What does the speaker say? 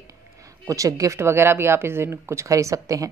कुछ गिफ्ट वगैरह भी आप इस दिन कुछ खरीद सकते हैं।